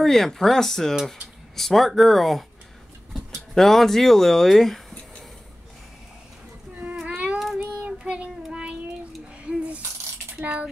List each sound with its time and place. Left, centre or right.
0.0 s speech: centre
3.5 s speech: centre
7.1 s child singing: right
7.3 s child singing: centre
7.8 s child singing: centre
9.4 s coin: centre
10.3 s a sound: right